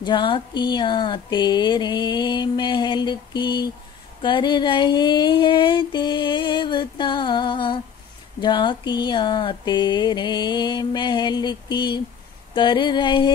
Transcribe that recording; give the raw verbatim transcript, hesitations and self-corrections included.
झांकियाँ तेरे महल की कर रहे हैं देवता, झांकियाँ तेरे महल की कर रहे।